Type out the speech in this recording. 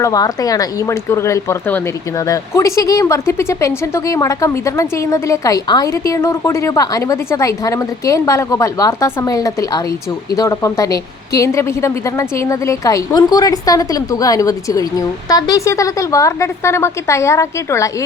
വാർത്തയാണ് ഈ മണിക്കൂറുകളിൽ പുറത്തു വന്നിരിക്കുന്നത്. കുടിശ്ശികയും വർദ്ധിപ്പിച്ച പെൻഷൻ തുകയും അടക്കം വിതരണം ചെയ്യുന്നതിലേക്കായി 1800 കോടി രൂപ അനുവദിച്ചതായി ധനമന്ത്രി KN Balagopal വാർത്താ സമ്മേളനത്തിൽ അറിയിച്ചു. ഇതോടൊപ്പം തന്നെ കേന്ദ്രവിഹിതം വിതരണം ചെയ്യുന്നതിലേക്കായി മുൻകൂർ അടിസ്ഥാനത്തിലും തുക അനുവദിച്ചു കഴിഞ്ഞു. തദ്ദേശീയ തലത്തിൽ വാർഡ് അടിസ്ഥാനമാക്കി തയ്യാറാക്കിയിട്ടുള്ള